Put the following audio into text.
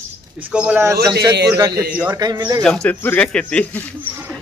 इसको बोला जमशेदपुर का खेती, और कहीं मिलेगा? जमशेदपुर का खेती।